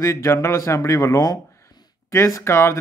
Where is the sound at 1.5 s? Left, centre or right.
Left.